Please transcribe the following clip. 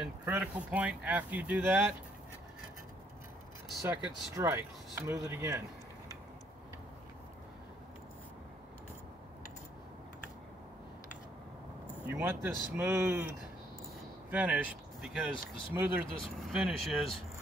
And critical point after you do that, second strike, smooth it again. You want this smooth finish because the smoother this finish is,